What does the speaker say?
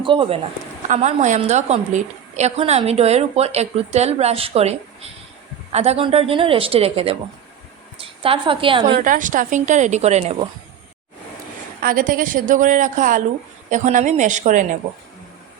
হবে না। আমার ময়াম দেওয়া কমপ্লিট। এখন আমি ডোয়ের উপর একটু তেল ব্রাশ করে আধা ঘন্টার জন্য রেস্টে রেখে দেব। তার ফাঁকে আমি পরোটার স্টাফিংটা রেডি করে নেব। আগে থেকে সেদ্ধ করে রাখা আলু এখন আমি ম্যাশ করে নেব।